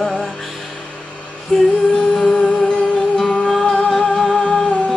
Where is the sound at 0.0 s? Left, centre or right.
Centre.